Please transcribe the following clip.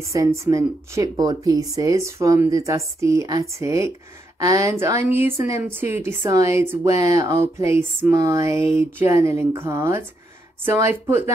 Sentiment chipboard pieces from the Dusty Attic, and I'm using them to decide where I'll place my journaling card. So I've put